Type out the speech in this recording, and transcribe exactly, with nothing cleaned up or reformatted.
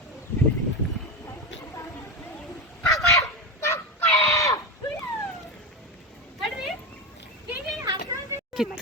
ಕಿತ್ತು.